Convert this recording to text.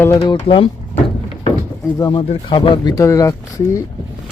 ট্রলারে উঠলাম, এই যে আমাদের খাবার ভিতরে রাখছি।